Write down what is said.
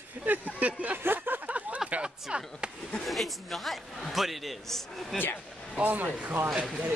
Got to. It's not, but it is. Yeah. Oh my god, I get it.